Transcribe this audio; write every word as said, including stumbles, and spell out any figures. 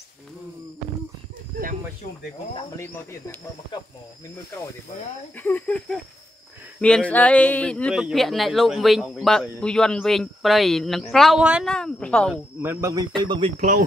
ចាំមកជុំទេគុំដាក់មលីតមកទៀតណាបើមកកឹបមកមានមើលក្រោយទេបើ មានស្អីនេះពភាកណែលោកវិញបើពយន្តវិញព្រៃនឹងផ្លូវហើយណាផ្លូវ មិនបើវិញព្រៃបើវិញផ្លូវ។